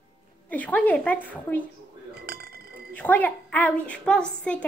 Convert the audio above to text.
Et je crois qu'il n'y avait pas de fruits. Je crois qu'il y a... Ah oui, je pensais qu'il